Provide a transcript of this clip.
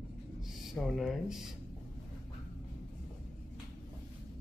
So nice.